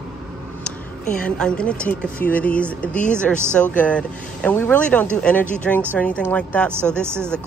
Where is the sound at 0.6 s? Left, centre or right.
Centre.